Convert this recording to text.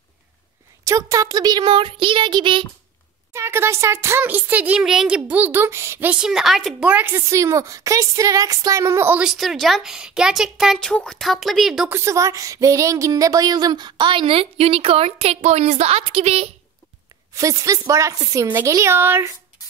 Çok tatlı bir mor, lila gibi. Arkadaşlar tam istediğim rengi buldum ve şimdi artık boraksı suyumu karıştırarak slime'ımı oluşturacağım. Gerçekten çok tatlı bir dokusu var ve renginde bayıldım. Aynı unicorn tek boynuzlu at gibi. Fıs fıs boraksı suyum da geliyor.